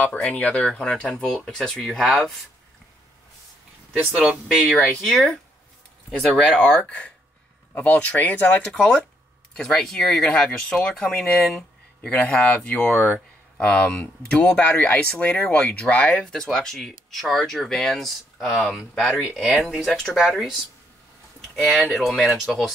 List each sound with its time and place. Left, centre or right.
0.0 s speech: left
0.8 s speech: centre
1.8 s speech: centre
4.1 s speech: centre
4.6 s speech: centre; by 13.2 s left
13.6 s speech: centre
14.6 s speech: left
16.4 s speech: centre
21.5 s speech: centre